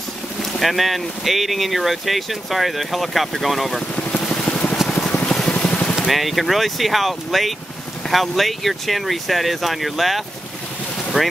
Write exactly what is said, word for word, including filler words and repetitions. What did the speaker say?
And then aiding in your rotation. Sorry, the helicopter going over. Man, you can really see how late, how late your chin reset is on your left. Bring